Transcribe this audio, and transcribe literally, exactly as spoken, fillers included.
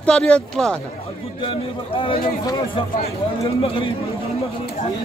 طاليا طلعنا قدامي بالقارة ديال فرنسا ولا المغرب ولا المغرب.